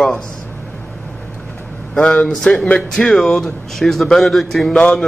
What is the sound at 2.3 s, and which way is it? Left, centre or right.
A man's voice, centre.